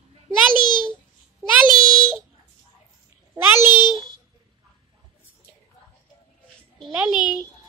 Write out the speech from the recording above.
Lali, Lali, Lali, Lali.